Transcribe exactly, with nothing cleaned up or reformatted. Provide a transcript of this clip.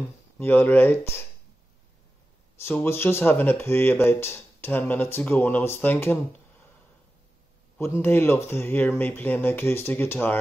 You alright? So I was just having a poo about ten minutes ago and I was thinking, wouldn't they love to hear me playing acoustic guitar?